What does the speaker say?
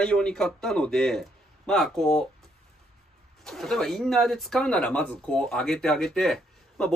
用に買ったので、まあこう、例えばインナーで使うならまずこう上げてあげて、まあ、